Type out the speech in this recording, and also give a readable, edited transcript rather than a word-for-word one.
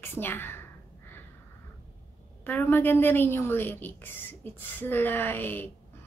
Niya. Pero maganda rin yung lyrics. It's like,